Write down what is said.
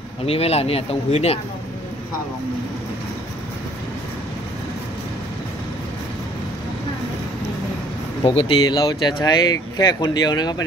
ตรงนี้ไหมล่ะเนี่ยตรงพื้นเนี่ย ค่าลองมือ ปกติเราจะใช้แค่คนเดียวนะครับ